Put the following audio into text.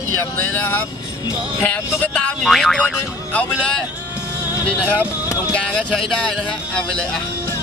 เอี่ยมเลยนะครับ แถมตุ๊กตาหมีให้ตัวหนึ่งเอาไปเลย นี่นะครับ ตรงกลางก็ใช้ได้นะฮะเอาไปเลยอ่ะ